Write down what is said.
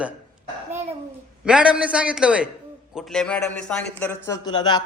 मॅडमने सांगितलं वय? कुठल्या मॅडमने सांगितलं रे? चल तुला दाख.